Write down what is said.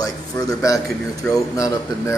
Like further back in your throat, not up in there.